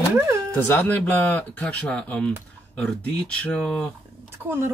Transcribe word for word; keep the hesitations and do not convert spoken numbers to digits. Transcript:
Ta zadnja je bila kakšna, um, rdečo. Tako.